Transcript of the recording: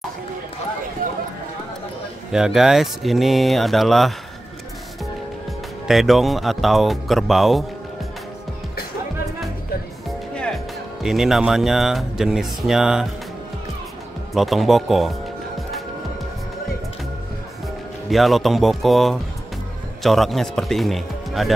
Ya guys, ini adalah tedong atau kerbau. Ini namanya jenisnya lotong boko. Dia lotong boko coraknya seperti ini. Ada.